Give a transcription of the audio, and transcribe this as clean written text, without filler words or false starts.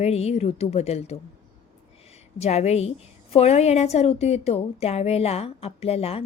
वेळी ऋतू बदलतो, ज्यावेळी फळं येण्याचा ऋतू येतो त्यावेळेला आपल्याला.